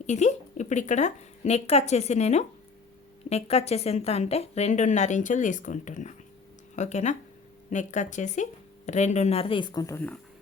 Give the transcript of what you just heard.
ఇది ఇప్పుడు ఇక్కడ నెక్ వచ్చేసి నేను నెక్ వచ్చేసి ఎంత అంటే 2.5 ఇంచులు తీసుకుంటున్నా. ఓకేనా? నెక్ వచ్చేసి 2.5 తీసుకుంటున్నా.